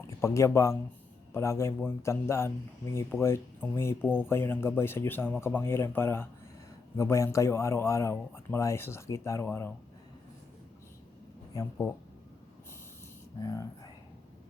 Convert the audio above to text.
Ipagyabang, palagi po yung tandaan, humingi po kayo ng gabay sa Diyos na makapangyarihan para gabayan kayo araw-araw at malaya sa sakit araw-araw. Yan po.